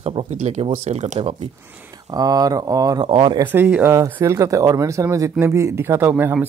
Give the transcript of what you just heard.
का प्रॉफिट लेके वो सेल करते हैं पपी। और ऐसे ही सेल करते हैं। और मेरे सेल में जितने भी दिखाता हूँ मैं हमेशा।